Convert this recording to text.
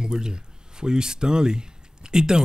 Gordinho? Foi o Stanley. Então,